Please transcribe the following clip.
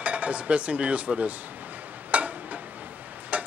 That's the best thing to use for this.